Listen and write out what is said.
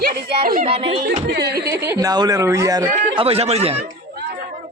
ના ઓલે રોઈ યાર, આ પૈસા પડી જાય.